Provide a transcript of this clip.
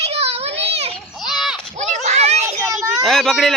એ પકડી લે.